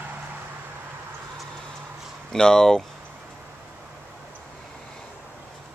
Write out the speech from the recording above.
No.